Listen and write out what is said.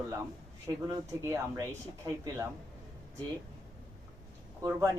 করলাম, সেগুলো থেকে আমরা এই শিক্ষাই পেলাম যে কোরবানি।